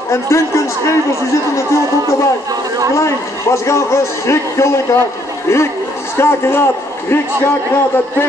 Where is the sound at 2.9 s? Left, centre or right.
Left.